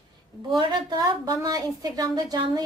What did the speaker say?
Bu arada bana Instagram'da canlı